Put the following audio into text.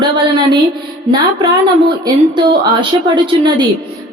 చూడవలనని నా ప్రాణము ఎంతో ఆశపడుచున్నది.